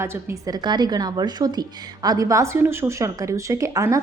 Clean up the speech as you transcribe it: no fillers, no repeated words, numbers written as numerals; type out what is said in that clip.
ભાજપની સરકારે ઘણા વર્ષોથી આદિવાસીઓનું શોષણ કર્યું છે કે આના.